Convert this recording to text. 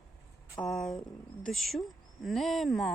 А дощу нема.